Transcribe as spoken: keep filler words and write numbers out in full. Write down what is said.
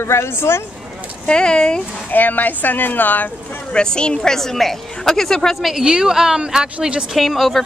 Roseland. Hey. And my son-in-law, Racine Presume. Okay, so Presume, you um, actually just came over.